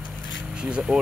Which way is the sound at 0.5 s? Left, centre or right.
Centre.